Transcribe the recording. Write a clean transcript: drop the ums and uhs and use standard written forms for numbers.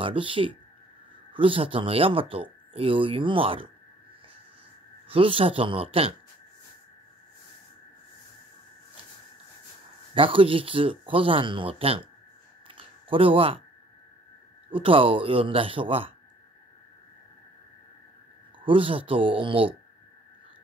あるし、ふるさとの山という意味もある。ふるさとの天。落日古山の天。これは歌を詠んだ人がふるさとを思う。